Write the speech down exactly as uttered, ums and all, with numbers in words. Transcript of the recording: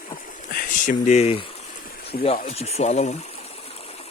Şimdi şuraya azıcık su alalım.